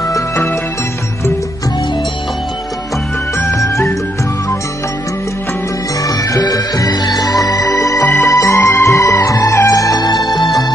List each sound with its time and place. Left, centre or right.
3.3 s music: left
6.5 s music: left